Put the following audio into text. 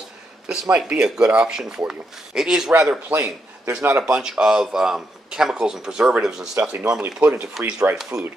This might be a good option for you. It is rather plain. There's not a bunch of chemicals and preservatives and stuff they normally put into freeze-dried food.